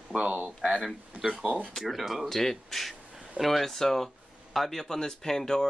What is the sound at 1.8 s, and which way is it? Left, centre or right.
Speech, centre.